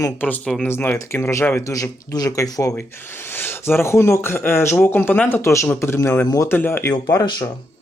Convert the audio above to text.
Ну, просто не знаю, такий рожевий, дуже, дуже кайфовий. За рахунок живого компонента, того, що ми подрібнили мотиля і опариша.